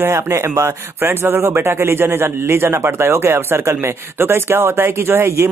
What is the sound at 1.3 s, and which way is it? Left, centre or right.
A man's voice, right.